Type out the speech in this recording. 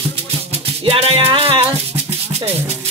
Yara ya.